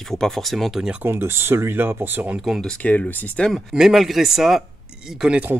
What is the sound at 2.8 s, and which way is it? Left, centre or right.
Speech, left.